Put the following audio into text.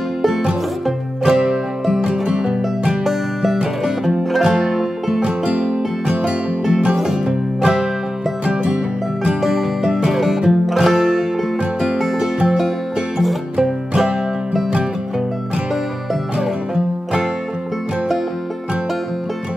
(no speech)